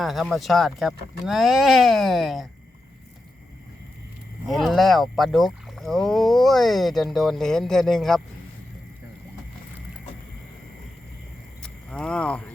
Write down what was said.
ธรรมชาติครับแน่ เห็นแล้วปลาดุก โอ้ยโดนๆเห็นเท่านึงครับ อ้าว